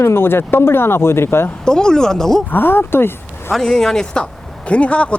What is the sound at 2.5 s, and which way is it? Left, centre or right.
Speech, left.